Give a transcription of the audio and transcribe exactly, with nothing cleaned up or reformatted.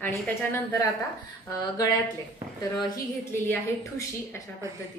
आणि त्याच्यानंतर आता अ, गळ्यातले, तर ही घेतलेली आहे ठुशी अशा पद्धतीची.